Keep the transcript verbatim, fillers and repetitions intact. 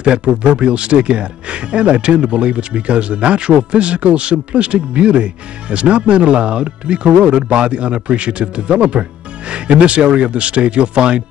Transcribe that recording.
That proverbial stick at. And I tend to believe it's because the natural, physical, simplistic beauty has not been allowed to be corroded by the unappreciative developer. In this area of the state, you'll find